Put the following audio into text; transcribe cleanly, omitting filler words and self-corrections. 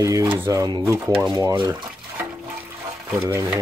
Use lukewarm water. Put it in here.